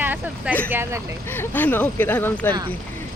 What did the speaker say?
ഞാൻ സംസാരിക്കാന്നല്ലേ. ആ നോക്ക്, സംസാരിക്കും.